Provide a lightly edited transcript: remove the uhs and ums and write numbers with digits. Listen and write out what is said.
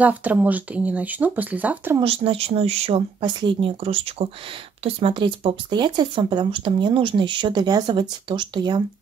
Завтра, может, и не начну, послезавтра, может, начну еще последнюю игрушечку. Буду смотреть по обстоятельствам, потому что мне нужно еще довязывать то, что я